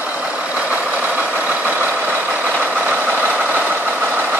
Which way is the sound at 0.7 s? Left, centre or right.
Right.